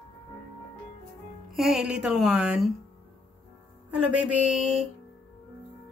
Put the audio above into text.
Hey, little one. Hello, baby.